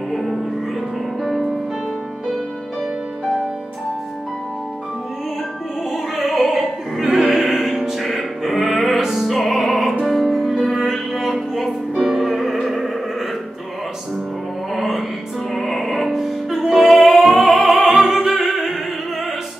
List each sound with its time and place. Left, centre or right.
0.1 s music: centre
6.1 s opera: centre
7.3 s music: centre
9.3 s music: centre
14.8 s music: centre
17.3 s opera: centre